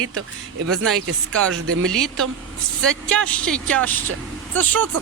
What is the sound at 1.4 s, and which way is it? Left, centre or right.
Speech, right.